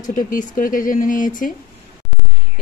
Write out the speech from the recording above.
ছোটো পিস করে কেটে নিয়েছি।